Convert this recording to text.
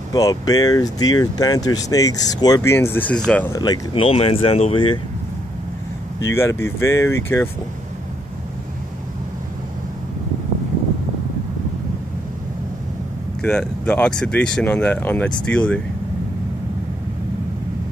Bears, deer, panthers, snakes, scorpions. This is like no man's land over here. You got to be very careful. That the oxidation on that steel there.